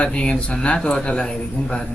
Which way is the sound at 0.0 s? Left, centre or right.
Left.